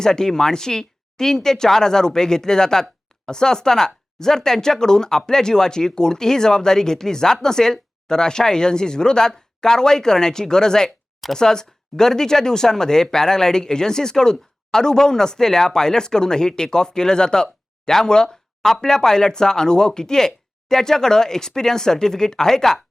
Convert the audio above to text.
साठी माणशी 3 ते 4 हजार रुपये घेतले जातात. असं असताना जर त्यांच्याकडून आपल्या जीवाची कोणतीही जबाबदारी घेतली जात नसेल, तर अशा एजन्सीज विरोधात कारवाई करण्याची गरज आहे. तसंच गर्दीच्या दिवसांमध्ये पॅराग्लायडिंग एजन्सीजकडून अनुभव नसलेल्या पायलट्सकडूनही टेक ऑफ केलं जातं. त्यामुळं आपल्या पायलटचा अनुभव किती आहे, त्याच्याकडं एक्सपिरियन्स सर्टिफिकेट आहे का?